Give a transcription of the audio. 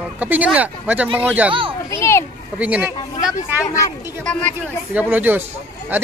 Kepingin nggak macam Bang Ojan? Kepingin. Kepingin ya? 30 juz.